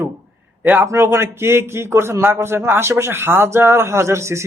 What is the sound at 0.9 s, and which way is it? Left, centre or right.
A man's voice, right.